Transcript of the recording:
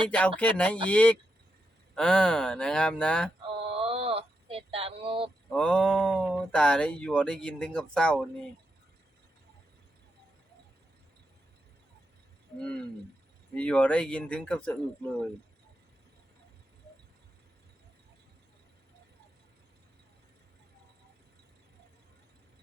จะเอาแค่ไหนอีก เออ นะครับนะ อ๋อ เฮ็ดตามงบ โอ้ ตายแล้ว อีหยวกได้ยินถึงกับเศร้านี่ อีหยวกได้ยินถึงกับสะอึกเลย